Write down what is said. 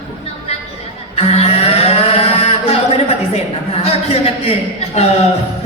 น้องรักอยู่แล้วค่ะ อ่า เราก็ไม่ได้ปฏิเสธนะคะ อ่ะเคลียร์กันเอง เออ